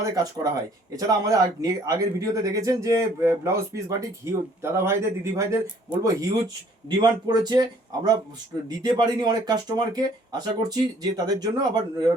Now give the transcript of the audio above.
আমাদের কাজ করা হয়। এছাড়া আমাদের আগের ভিডিওতে দেখেছেন যে blouse piece batik huge, দাদা ভাইদের দিদি ভাইদের বলবো হিউজ ডিমান্ড পড়েছে, আমরা দিতে পারিনি অনেক কাস্টমারকে। আশা করছি যে তাদের জন্য আবার।